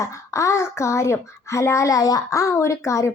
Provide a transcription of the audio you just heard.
ആ കാര്യം, ഹലാലായ ആ ഒരു കാര്യം.